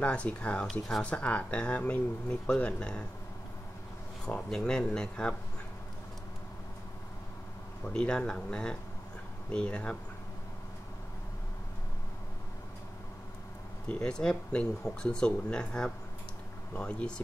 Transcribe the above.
ล่าสีขาวสีขาวสะอาดนะฮะไม่เปื้อนนะฮะ ขอบยังแน่นนะครับ body ด้านหลังนะฮะ นี่นะครับ TSF 1600 นะครับ 120